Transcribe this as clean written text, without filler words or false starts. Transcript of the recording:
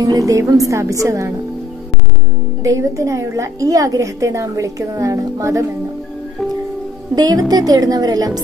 ദൈവം സ്ഥാപിച്ചതാണ്. ദൈവത്തിനായുള്ള ഈ ആഗ്രഹത്തെ നാം വിളിക്കുന്നതാണ് മതമെന്ന്. ദൈവത്തെ തേടുന്നവരെല്ലാം.